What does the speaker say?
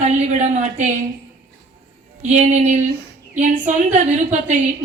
தள்ளிவிட மாட்டேன். ஏனெனில் என் சொந்த விருப்பத்தை.